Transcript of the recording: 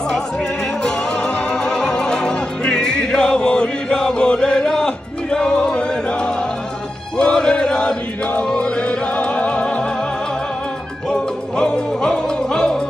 Rira, vorira, vorera, rira, vorera, vorera, rira, vorera. Ho, ho, ho, ho.